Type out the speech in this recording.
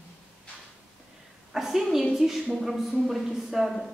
Осенняя тишь в мокром сумраке сада.